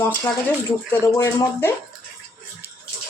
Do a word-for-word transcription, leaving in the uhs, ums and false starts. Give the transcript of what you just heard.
মশলাটা জাস্ট ঢুকতে দেবো এর মধ্যে।